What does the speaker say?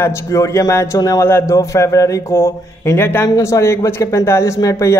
Match की। और ये मैच होने वाला है 2 फरवरी को इंडिया टाइम के अनुसार 1:45 पर यह।